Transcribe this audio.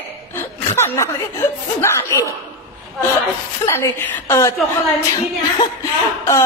ขันหน้าไปดิสุนารี สุนารีเออ จบอะไรเมื่อกี้เนี้ย เออ